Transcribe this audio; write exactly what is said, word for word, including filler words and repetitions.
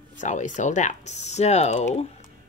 It's always sold out. So